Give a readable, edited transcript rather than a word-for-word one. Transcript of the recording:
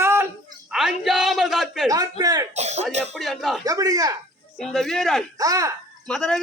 அஞ்சாமல் காப்பேன். காப்பேன். அது எப்படி என்றால், எப்படிங்க? இந்த வீரன் மதுரை.